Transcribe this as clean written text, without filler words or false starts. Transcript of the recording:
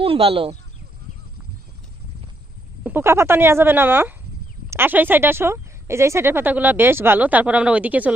কোন ভালো পোকা পাতা নেওয়া যাবে না মা? আসো এই সাইড আসো, এই যে এই সাইডের পাতাগুলো বেশ ভালো। তারপর আমরা ওইদিকে চলে।